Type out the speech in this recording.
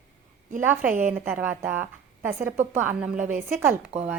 ఇలా ఫ్రై అయిన తర్వాత పెసరపప్పు అన్నంలో వేసి కలుపుకోవాలి.